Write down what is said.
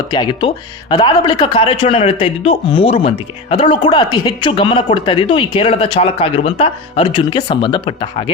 ಪತ್ತೆಯಾಗಿತ್ತು. ಅದಾದ ಬಳಿಕ ಕಾರ್ಯಾಚರಣೆ ನಡೀತಾ ಇದ್ದಿದ್ದು 3 ಮಂದಿಗೆ. ಅದರಲ್ಲೂ ಕೂಡ ಅತಿ ಹೆಚ್ಚು ಗಮನ ಕೊಡ್ತಾ ಇದ್ದಿದ್ದು ಈ ಕೇರಳದ ಚಾಲಕ ಆಗಿರುವಂಥ ಅರ್ಜುನ್ಗೆ ಸಂಬಂಧಪಟ್ಟ ಹಾಗೆ.